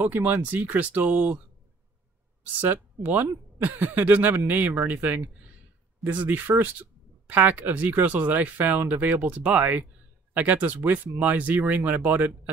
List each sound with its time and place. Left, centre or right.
0.0 s speech: right
2.4 s speech: right